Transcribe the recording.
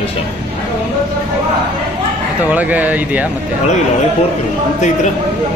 ಮತ್ತೆ ಒಳಗೆ ಇದೆಯಾ? ಮತ್ತೆ ಒಳಗಿಲ್ಲ, ಒಳಗೆ ಪೋರ್ಕ್ ಅಂತ ಇದ್ರೆ.